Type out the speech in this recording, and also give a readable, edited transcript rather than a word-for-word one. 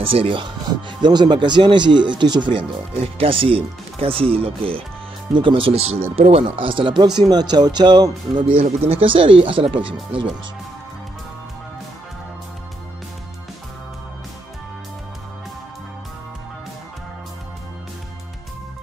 En serio. Estamos en vacaciones y estoy sufriendo. Es casi, casi lo que nunca me suele suceder. Pero bueno, hasta la próxima. Chao, chao. No olvides lo que tienes que hacer y hasta la próxima. Nos vemos.